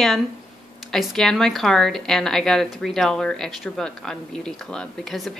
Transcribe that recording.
I scanned my card and I got a $3 extra buck on Beauty Club because